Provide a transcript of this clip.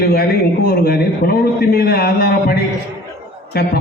కానీ ఇంకోరు కానీ కులవృత్తి మీద ఆధారపడి.